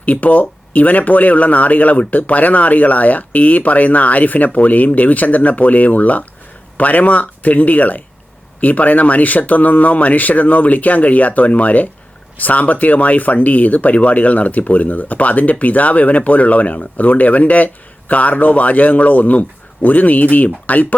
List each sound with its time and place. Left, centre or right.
0.0 s speech: left